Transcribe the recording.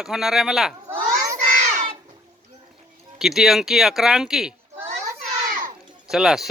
दाखवणार आहे मला? किती अंकी? 11 अंकी. चला.